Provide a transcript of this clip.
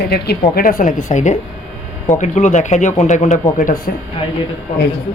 এটা কি পকেট আছে নাকি সাইডে? পকেটগুলো দেখাই দিও, কোনটায় কোনটায় পকেট আছে। এই যে।